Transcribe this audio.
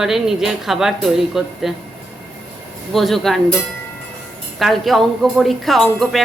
নিজের খাবার তৈরি করতে। বোঝো কাণ্ড। কালকে অঙ্ক পরীক্ষা, অঙ্ক।